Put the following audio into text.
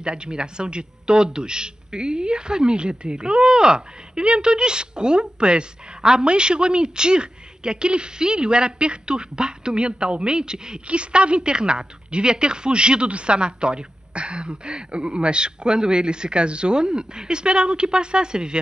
Da admiração de todos. E a família dele? Oh, inventou desculpas. A mãe chegou a mentir que aquele filho era perturbado mentalmente e que estava internado. Devia ter fugido do sanatório. Mas quando ele se casou... Esperaram que passasse a viver.